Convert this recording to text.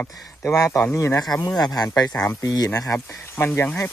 แต่ว่าตอนนี้นะครับเมื่อผ่านไป 3 ปีนะครับ มันยังให้